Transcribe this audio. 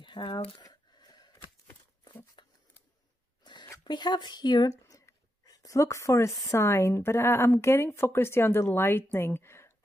We have here, look for a sign, but I'm getting focused on the lightning.